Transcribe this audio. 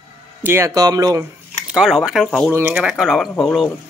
Viacom luôn, có lỗ bắt thắng phụ luôn nha các bác, có lỗ bắt thắng phụ luôn.